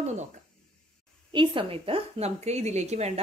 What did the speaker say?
ഒന്ന് നോക്കാം. ഈ സമയത്ത് നമുക്ക് ഇതിലേക്ക് വേണ്ട